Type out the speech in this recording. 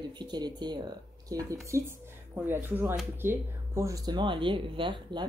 Depuis qu'elle était petite, qu'on lui a toujours inculqué pour justement aller vers la